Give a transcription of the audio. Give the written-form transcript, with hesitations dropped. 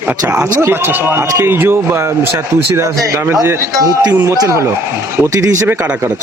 আচ্ছা, আজকে এই যে স্যার তুলসীদাস দামের যে মূর্তি উন্মোচন হলো, অতিথি হিসেবে কারা কারা?